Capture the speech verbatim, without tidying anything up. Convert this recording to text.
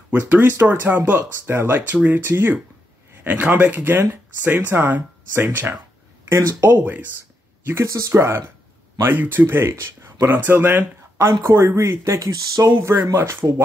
with three storytime books that I'd like to read it to you. And come back again, same time, same channel. And as always, you can subscribe my YouTube page. But until then, I'm Corey Reed. Thank you so very much for watching.